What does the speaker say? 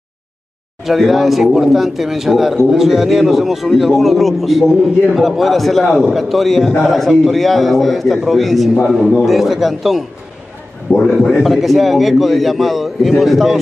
En realidad es importante mencionar, la ciudadanía nos hemos unido algunos grupos para poder hacer la convocatoria a las autoridades de esta provincia, de este cantón, para que se hagan eco del llamado. Hemos estado